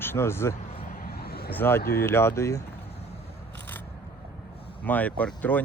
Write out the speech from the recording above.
З задньою лядою. Має парктронік.